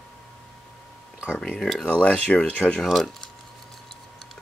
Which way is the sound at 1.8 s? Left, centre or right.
Left.